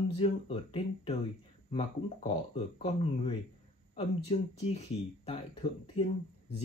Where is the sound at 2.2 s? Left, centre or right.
Centre.